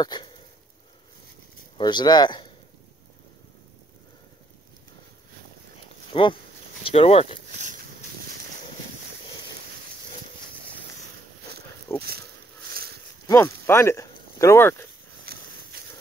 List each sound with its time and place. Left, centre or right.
0.0 s sniff: centre
1.8 s speech: centre
6.1 s speech: left
11.9 s speech: centre
12.7 s a sound: right
13.3 s speech: centre